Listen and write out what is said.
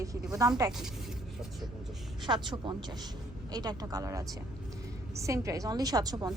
দেখিয়ে দিব। দামটা একই, 750। 750। এইটা একটা কালার আছে, same price, only 750।